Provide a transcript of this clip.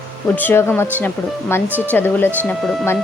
ఉద్యోగం వచ్చినప్పుడు, మంచి చదువులు వచ్చినప్పుడు, మంచి.